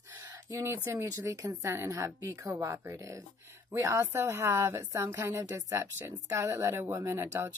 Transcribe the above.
You need to mutually consent and be cooperative. We also have some kind of deception. Scarlet Letter woman, adultery.